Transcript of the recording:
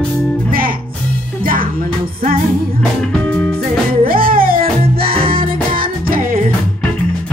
Fats Domino Sam said everybody got a chance.